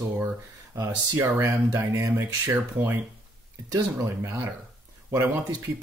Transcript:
Or CRM, Dynamics, SharePoint. It doesn't really matter. What I want these people